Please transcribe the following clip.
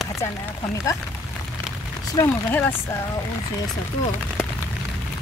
가잖아요. 거미가. 실험으로 해봤어요. 오지에서도.